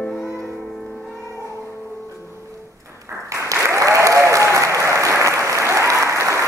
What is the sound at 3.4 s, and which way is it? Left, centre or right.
Applause, right.